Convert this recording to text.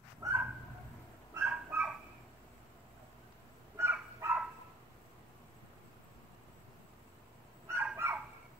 (no speech)